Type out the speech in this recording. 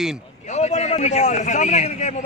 3। सामने।